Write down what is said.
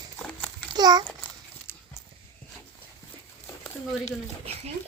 Tunggu.